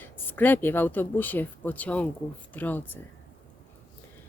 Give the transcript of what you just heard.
W sklepie, w autobusie, w pociągu, w drodze.